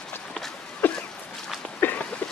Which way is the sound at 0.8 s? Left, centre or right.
Left.